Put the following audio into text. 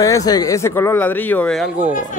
Ese color ladrillo, ve algo.